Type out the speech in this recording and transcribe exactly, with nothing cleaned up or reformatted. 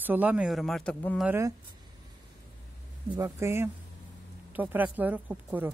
Sulamıyorum artık bunları. Bakayım. Toprakları kupkuru.